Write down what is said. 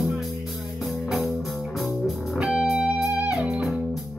(no speech)